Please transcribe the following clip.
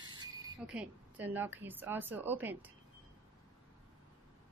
Okay, the lock is also opened.